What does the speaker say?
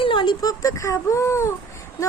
Lollipop তো খাবো।